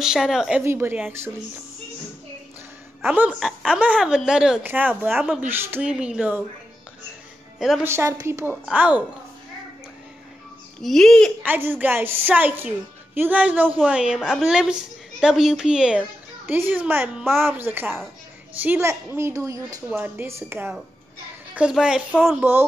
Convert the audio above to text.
Shout out everybody actually. I'm gonna have another account, but I'm gonna be streaming though. And I'm gonna shout people out. Yee, I just got psych you. You guys know who I am. I'm Lims WPL. This is my mom's account. She let me do YouTube on this account. Cause my phone broke.